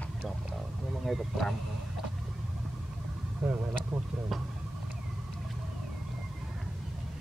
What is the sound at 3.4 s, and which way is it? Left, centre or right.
Speech, right.